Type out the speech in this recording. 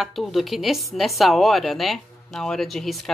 Tudo aqui nessa hora, né? Na hora de riscar.